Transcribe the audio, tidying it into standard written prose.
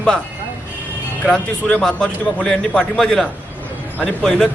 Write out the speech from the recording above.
क्रांतीसूर्य महात्मा ज्योतिबा फुले यांनी पाठिंबा दिला आणि पहिलं.